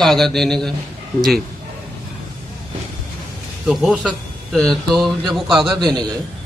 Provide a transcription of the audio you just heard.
कागज देने गए जी। तो हो सकते तो जब वो कागज देने गए।